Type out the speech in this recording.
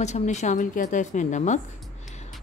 हमने शामिल किया था इसमें नमक।